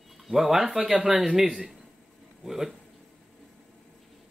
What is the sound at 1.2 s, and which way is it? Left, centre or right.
A man's voice, centre.